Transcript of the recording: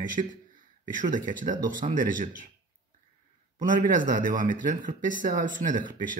Eşit ve şuradaki açı da 90 derecedir. Bunları biraz daha devam ettirelim. 45 ise A üssüne de 45.